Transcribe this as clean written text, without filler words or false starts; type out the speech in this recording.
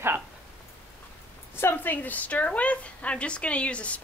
Cup. Something to stir with. I'm just going to use a